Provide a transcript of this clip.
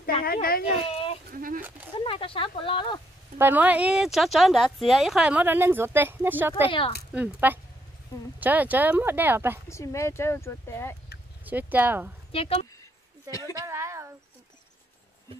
Cái này có sao của lo luôn. Phải mỗi ít cho đã xía ít khai mỗi đó nên ruột tê, nên cho tê. Ừ, phải. Chơi chơi mất đeo phải. Chị mẹ chơi ruột tê. Chú chào. Chị có.